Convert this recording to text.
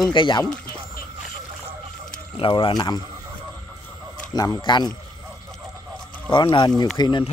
Cây võng đầu là nằm canh, có nên nhiều khi nên.